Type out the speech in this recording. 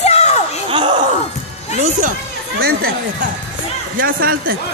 ¡Oh! Lucio, vente. Ya salte.